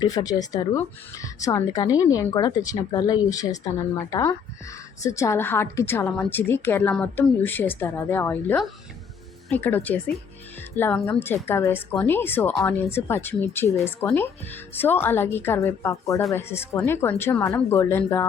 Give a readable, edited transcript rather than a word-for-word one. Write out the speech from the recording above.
Prefer చేస్తారు. So అందుకని నేను కూడా తెచ్చినప్పుడల్లా యూజ్ చేస్తానన్నమాట. సో చాలా హార్ట్కి చాలా మంచిది, కేరళ మొత్తం యూజ్ చేస్తారు అదే ఆయిల్. ఇక్కడ వచ్చేసి లవంగం చెక్క వేసుకొని, సో ఆనియన్స్ పచ్చిమిర్చి వేసుకొని, సో అలాగే కరివేపాకు కూడా వేసేసుకొని కొంచెం మనం గోల్డెన్.